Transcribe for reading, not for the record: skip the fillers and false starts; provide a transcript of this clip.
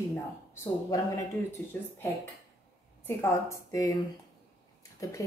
Now. So what I'm gonna do is to just pack, take out the plate.